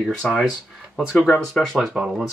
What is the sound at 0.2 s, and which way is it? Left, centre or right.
Speech, left.